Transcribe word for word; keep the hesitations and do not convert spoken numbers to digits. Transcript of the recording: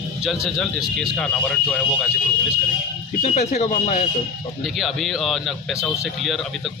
जल्द से जल्द इस केस का अनावरण जो है वो गाजीपुर पुलिस करेगी। कितने पैसे का मामला है सर? देखिए, अभी न पैसा उससे क्लियर अभी तक।